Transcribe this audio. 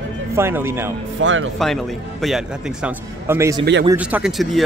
Finally now. Finally. Finally. But yeah, that thing sounds amazing. But yeah, we were just talking to the